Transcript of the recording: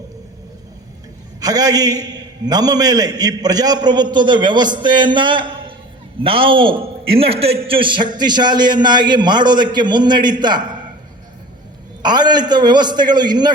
ಹಾಗಾಗಿ ನಮ್ಮ ಮೇಲೆ ಈ ಪ್ರಜಾಪ್ರಭುತ್ವದ ವ್ಯವಸ್ಥೆಯನ್ನ ನಾವು ಇನ್ನಷ್ಟು ಹೆಚ್ಚು ಶಕ್ತಿಶಾಲಿಯನ್ನಾಗಿ ಮಾಡೋದಕ್ಕೆ ಮುನ್ನಡೀತಾ ಆಡಳಿತ ವ್ಯವಸ್ಥೆಗಳು ಇನ್ನಷ್ಟು.